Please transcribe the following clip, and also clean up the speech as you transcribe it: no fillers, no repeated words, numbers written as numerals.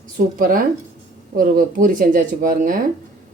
சூப்பராக ஒரு பூரி செஞ்சாச்சு பாருங்கள்.